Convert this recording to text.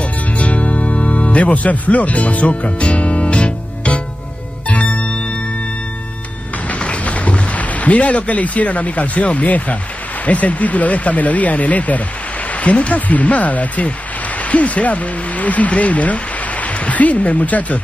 Debo ser flor de mazoca. Mirá lo que le hicieron a mi canción, vieja. Es el título de esta melodía en el éter, que no está firmada, che. ¿Quién será? Es increíble, ¿no? Firmen, muchachos.